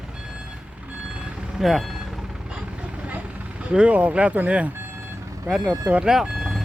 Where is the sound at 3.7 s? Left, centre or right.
Right.